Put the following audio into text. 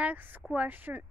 Next question.